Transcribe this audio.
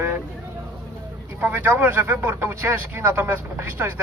I powiedziałbym, że wybór był ciężki, natomiast publiczność